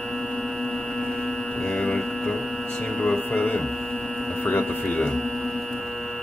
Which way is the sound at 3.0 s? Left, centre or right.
Left.